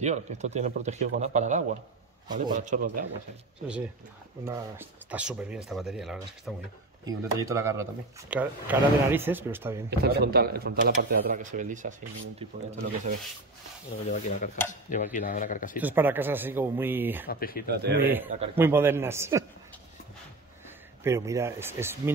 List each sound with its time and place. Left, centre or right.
0.0 s a man's voice: right
4.5 s speech: centre
7.1 s speech: centre
9.8 s speech: right
14.1 s stir: left
15.1 s speech: left
15.8 s speech: centre
17.3 s speech: left
17.6 s speech: right
18.0 s speech: centre
18.3 s a man's voice: right
18.6 s speech: centre
21.0 s speech: centre